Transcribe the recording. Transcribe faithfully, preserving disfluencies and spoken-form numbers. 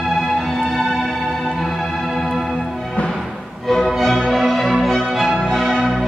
(no speech)